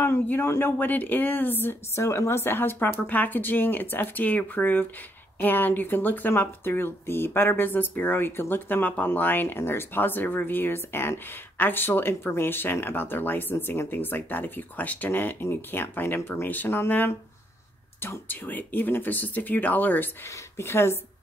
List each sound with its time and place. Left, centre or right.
0.0 s speech: left
20.2 s speech: left